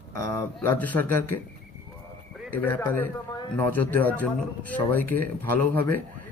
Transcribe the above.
রাজ্য সরকারকে এ ব্যাপারে নজর দেওয়ার জন্য, সবাইকে ভালোভাবে।